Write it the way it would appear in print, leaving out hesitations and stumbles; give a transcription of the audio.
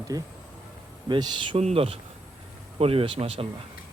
বেশ সুন্দর পরিবেশ মাশাআল্লাহ।